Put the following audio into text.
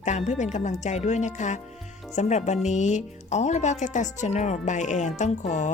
ตามเพื่อเป็นกำลังใจด้วยนะคะ สำหรับวันนี้ All About Cactus Channel by Ann ต้องขอ